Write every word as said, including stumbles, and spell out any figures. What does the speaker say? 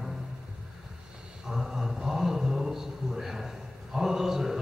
On, on all of those who are healthy. All of those who are